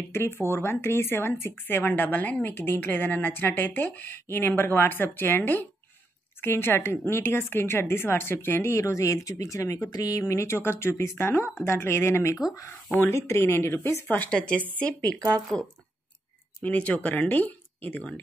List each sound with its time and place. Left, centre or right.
0.1 s a woman's voice: left
8.7 s speech: left
9.8 s a woman's voice: left
14.0 s a woman's voice: left
15.1 s speech: right
16.6 s a woman's voice: left